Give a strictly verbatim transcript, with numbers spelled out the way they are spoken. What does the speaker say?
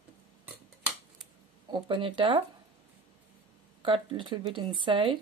Open it up, cut little bit inside.